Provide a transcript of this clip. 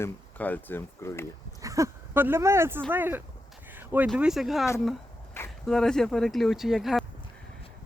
Кальцієм в крові. От для мене це, знаєш. Ой, дивись, як гарно. Зараз я переключу, як гарно.